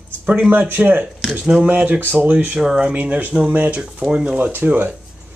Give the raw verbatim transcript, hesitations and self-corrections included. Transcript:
It's pretty much it. There's no magic solution, or I mean, there's no magic formula to it.